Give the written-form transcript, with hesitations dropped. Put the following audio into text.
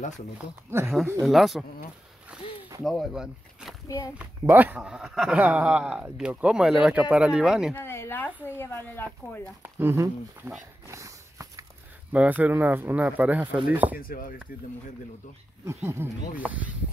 Lazo, los dos. Ajá, el lazo. No, Iván. Bien. Va. Dios, ¿cómo le va a escapar a Libania? De lazo y llevarle la cola. Van a ser una pareja feliz. ¿Quién se va a vestir de mujer de los dos? Novio.